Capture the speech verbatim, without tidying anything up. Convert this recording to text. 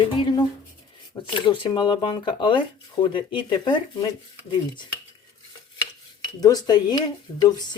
Вільно. Оце зовсім мала банка, але ходить. І тепер ми, дивіться, достає до всіх.